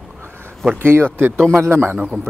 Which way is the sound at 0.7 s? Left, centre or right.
Right.